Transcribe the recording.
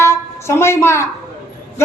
સમયમાં.